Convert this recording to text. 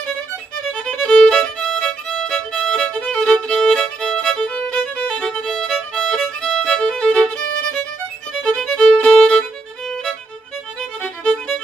(no speech)